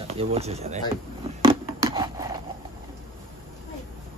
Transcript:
予防注射ね。はい。